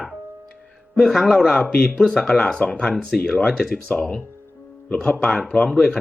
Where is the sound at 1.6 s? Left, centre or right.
Left.